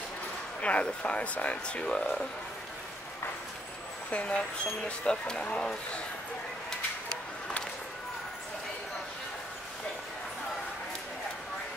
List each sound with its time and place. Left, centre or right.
0.6 s speech: left
4.1 s speech: left